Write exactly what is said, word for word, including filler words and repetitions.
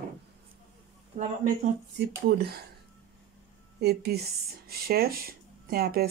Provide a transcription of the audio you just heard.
La m ap mete yon ti poud epis chèch, ten a.